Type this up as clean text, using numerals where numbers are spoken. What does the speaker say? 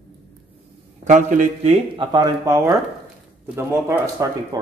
Calculate the apparent power to the motor at starting torque.